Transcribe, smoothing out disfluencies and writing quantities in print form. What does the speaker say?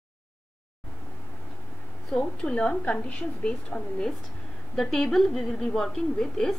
So to learn conditions based on a list, the table we will be working with is